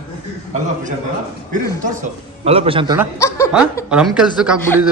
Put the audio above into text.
ಅಲ್ವಾ ಪ್ರಶಾಂತ್ ಅಣ್ಣ? ಇರು, ನೀನ್ ತೋರ್ಸು. ಅಲ್ವಾ ಪ್ರಶಾಂತ್ ಅಣ್ಣ? ಹಾಂ, ನಮ್ಮ ಕೆಲ್ಸಕ್ಕೆ ಆಗ್ಬಿಟ್ಟಿದೆ.